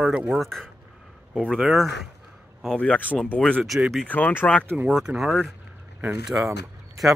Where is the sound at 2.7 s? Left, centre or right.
Centre.